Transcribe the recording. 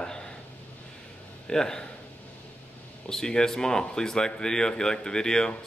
Yeah. We'll see you guys tomorrow. Please like the video if you like the video.